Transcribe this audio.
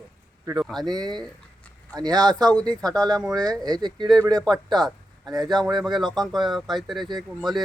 पिडो. आनी हे असा उदीक साठावल्यामुळे हे जे किडे बिडे पडटात आनी हेज्यामुळे मागीर लोकांक कांय तरी अशें एक मलेरिया.